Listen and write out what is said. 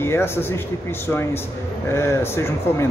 Essas instituições sejam fomentadas.